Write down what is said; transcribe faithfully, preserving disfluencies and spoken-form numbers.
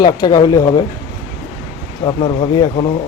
লাখ টাকা হলে হবে। তো আপনার ভাবি এখনও।